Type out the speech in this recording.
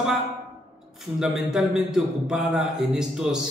Estaba fundamentalmente ocupada en estos